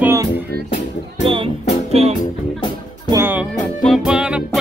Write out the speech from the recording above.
Bum, bum, bum, bum, bum, bum.